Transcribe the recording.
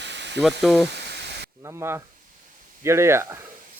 ಇವತ್ತು ನಮ್ಮ ಗೆಳೆಯ.